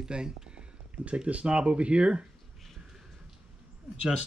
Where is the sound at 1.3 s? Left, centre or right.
Right.